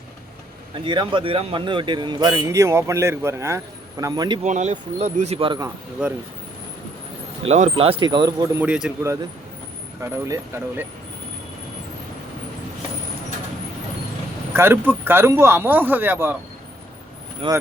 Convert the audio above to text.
5 gram 10 gram மண் வெட்டியிருக்குங்க பாருங்க. இங்கேயும் ஓப்பன்லேயே இருக்கு பாருங்க. இப்போ நம்ம வண்டி போனாலே ஃபுல்லாக தூசி பறக்கும். இங்க பாருங்க, எல்லாம் ஒரு பிளாஸ்டிக் கவர் போட்டு மூடி வச்சிருக்கக்கூடாது. கடவுளே கடவுளே. கருப்பு கரும்பு அமோக வியாபாரம். இங்க பாருங்க.